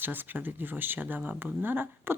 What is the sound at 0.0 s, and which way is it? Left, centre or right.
Speech, right.